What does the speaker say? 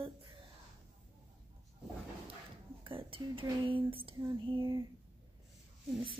Got two drains down here, and this